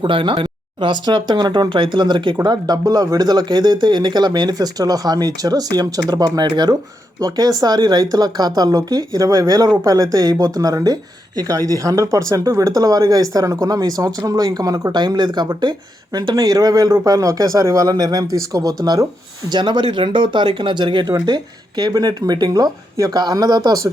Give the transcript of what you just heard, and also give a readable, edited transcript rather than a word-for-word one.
కూడా ఆయన రాష్ట్ర వ్యాప్తంగా ఉన్నటువంటి రైతులందరికీ కూడా డబ్బుల విడుదలకు ఏదైతే ఎన్నికల మేనిఫెస్టోలో హామీ ఇచ్చారో సీఎం చంద్రబాబు నాయుడు గారు, ఒకేసారి రైతుల ఖాతాల్లోకి 20,000 రూపాయలు అయితే వేయబోతున్నారండి. ఇక ఇది 100% విడతల వారీగా ఇస్తారనుకున్నాం. ఈ సంవత్సరంలో ఇంకా మనకు టైం లేదు కాబట్టి వెంటనే 20,000 రూపాయలను ఒకేసారి ఇవ్వాలని నిర్ణయం తీసుకోబోతున్నారు. జనవరి 2వ తారీఖున జరిగేటువంటి కేబినెట్ మీటింగ్లో ఈ యొక్క అన్నదాత.